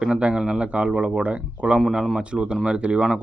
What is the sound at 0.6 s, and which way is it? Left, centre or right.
Speech, right.